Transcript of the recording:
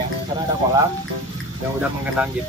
Di sana ada kolam yang udah menggenang gitu.